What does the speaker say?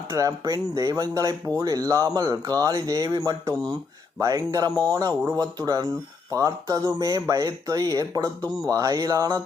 மற்ற பெண் தெய்வங்களைப் போல் இல்லாமல் காளி தேவி மட்டும் பயங்கரமான உருவத்துடன் பார்த்ததுமே பயத்தை ஏற்படுத்தும் வகையிலான.